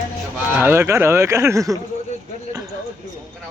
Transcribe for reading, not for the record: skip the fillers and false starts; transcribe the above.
હવે કર, હવે કર.